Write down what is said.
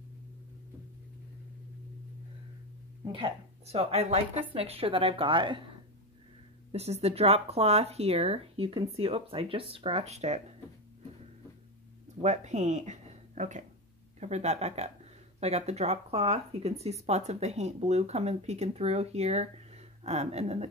Okay, so I like this mixture that I've got. This is the drop cloth here. You can see, oops, I just scratched it. It's wet paint. Okay, covered that back up. So I got the drop cloth. You can see spots of the haint blue coming peeking through here. And then the